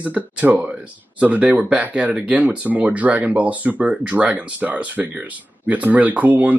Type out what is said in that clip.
At the toys. So today we're back at it again with some more Dragon Ball Super Dragon Stars figures. We got some really cool ones.